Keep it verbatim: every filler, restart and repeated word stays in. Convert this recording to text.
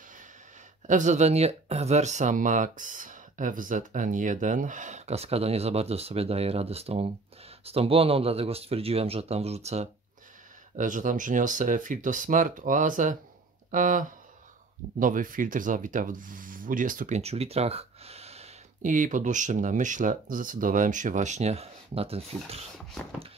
F Z N Versa Max F Z N jeden. Kaskada nie za bardzo sobie daje radę z tą, z tą błoną, dlatego stwierdziłem, że tam wrzucę, że tam przyniosę Filto Smart Oazę, a nowy filtr zawita w dwudziestu pięciu litrach i po dłuższym namyśle zdecydowałem się właśnie na ten filtr.